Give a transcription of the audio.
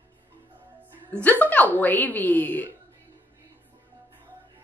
Just look how wavy.